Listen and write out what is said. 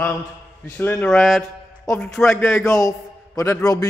Mount the cylinder head of the Trackday Golf, but that will be